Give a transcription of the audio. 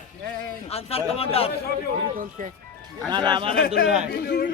Answer commander. না না, আমার দুলু ভাই।